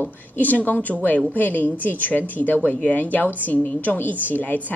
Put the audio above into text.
益圣宫主委吴佩玲暨全体的委员邀请民众一起来参。